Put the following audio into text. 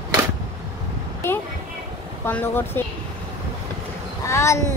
বন্ধ করছি।